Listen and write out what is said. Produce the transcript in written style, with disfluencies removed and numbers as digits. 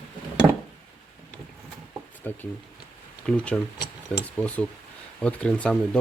Takim kluczem w ten sposób odkręcamy.